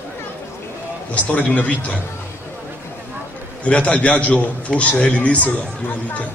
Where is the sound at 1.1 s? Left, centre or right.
Left.